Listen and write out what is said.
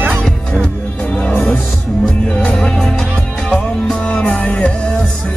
Являлась мне. О, мама, если